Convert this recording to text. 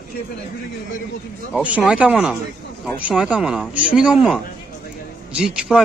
Shuni aytaman ha. Shuni aytaman ha. Tushmaydimi? G2 Prime.